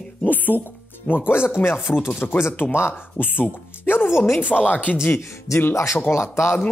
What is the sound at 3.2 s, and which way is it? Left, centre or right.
Speech, left.